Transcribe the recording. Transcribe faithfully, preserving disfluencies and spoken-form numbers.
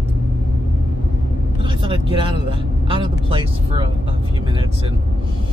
But I thought I'd get out of the out of the place for a, a few minutes and.